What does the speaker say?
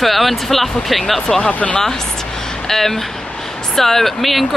I went to Falafel King, that's what happened last. So me and